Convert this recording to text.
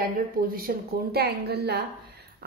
Standard position कोणत्या अँगलला?